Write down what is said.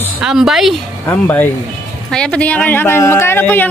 Ambay. Ambay. Ayan, pati nga magkano po yung